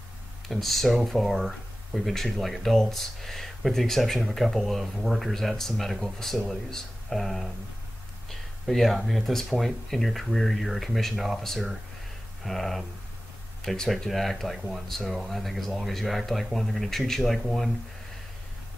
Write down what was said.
And so far, we've been treated like adults, with the exception of a couple of workers at some medical facilities. But yeah, I mean, at this point in your career, you're a commissioned officer. They expect you to act like one. So I think as long as you act like one, they're going to treat you like one.